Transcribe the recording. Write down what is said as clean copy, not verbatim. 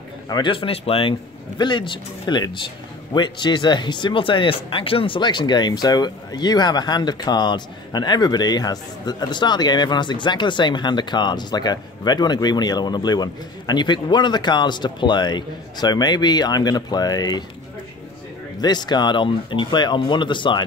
And we just finished playing Village Pillage, which is a simultaneous action selection game. So you have a hand of cards, and everybody has, at the start of the game, everyone has exactly the same hand of cards. It's like a red one, a green one, a yellow one, a blue one. And you pick one of the cards to play. So maybe I'm going to play this card on, and you play it on one of the sides.